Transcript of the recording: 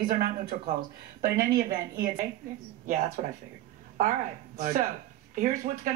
These are not neutral calls. But in any event, he had. Yes. Yeah, that's what I figured. All right. So here's what's going to.